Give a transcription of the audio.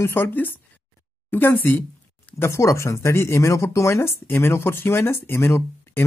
You solve this? You can see the four options, that is MnO4 2 minus, MnO4 3 minus, MnO